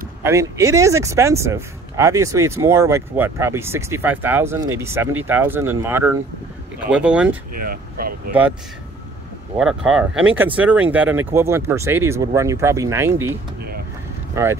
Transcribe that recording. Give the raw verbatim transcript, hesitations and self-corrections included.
I mean, it is expensive. Obviously, it's more like what, probably sixty-five thousand, maybe seventy thousand in modern equivalent. Uh, yeah, probably. But what a car. I mean, considering that an equivalent Mercedes would run you probably ninety. Yeah. All right.